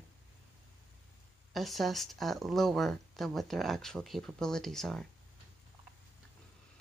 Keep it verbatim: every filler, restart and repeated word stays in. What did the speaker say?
assessed at lower than what their actual capabilities are.